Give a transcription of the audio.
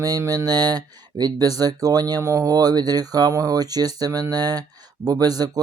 Мене від беззаконня мого, від гріха мого очисти мене, бо беззаконня.